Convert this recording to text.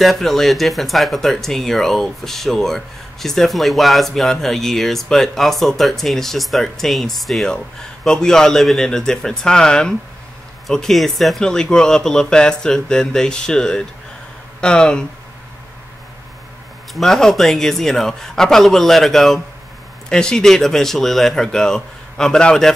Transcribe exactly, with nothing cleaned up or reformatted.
Definitely a different type of thirteen-year-old for sure. She's definitely wise beyond her years, but also thirteen is just thirteen still. But we are living in a different time. Well, kids definitely grow up a little faster than they should. Um, my whole thing is, you know, I probably would have let her go. And she did eventually let her go. Um, but I would definitely